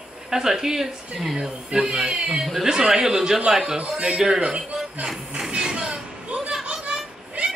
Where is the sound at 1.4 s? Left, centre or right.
Right.